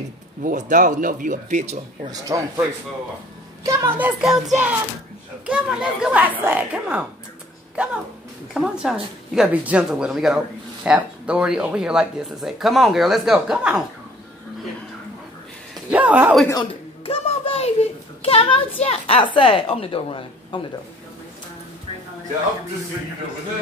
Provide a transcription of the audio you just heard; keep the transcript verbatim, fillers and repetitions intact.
Voice, dogs know if you a bitch or, or a strong person. Come on, let's go, John. Come on, let's go outside. Come on. Come on. Come on, China. You gotta be gentle with them. You gotta have authority over here like this and say, come on, girl, let's go. Come on. Yo, how we gonna do? Come on, baby. Come on, John. Outside. Open the door, running. Open the door. Yeah, I'm just.